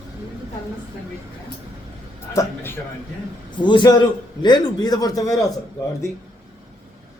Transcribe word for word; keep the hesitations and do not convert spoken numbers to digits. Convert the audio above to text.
ఎందుకు తలనొస్తుంది? పూసారు లేను, బీద పడతావేరా అసలు గాడిది.